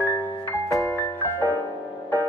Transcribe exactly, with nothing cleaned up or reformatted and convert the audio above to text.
(no speech)